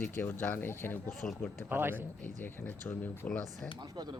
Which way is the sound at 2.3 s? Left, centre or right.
Left.